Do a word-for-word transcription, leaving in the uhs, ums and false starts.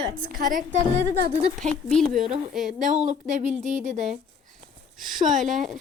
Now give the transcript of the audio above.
Evet, karakterlerin adını pek bilmiyorum. E, ne olup ne bildiğini de şöyle.